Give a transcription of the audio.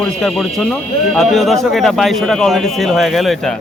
পরিষ্কার পরিচ্ছন্ন। আর প্রিয় দর্শক, এটা 2200 টাকা অলরেডি সেল হয়ে গেল এটা।